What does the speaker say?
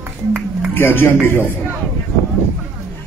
Che ha già il microfono.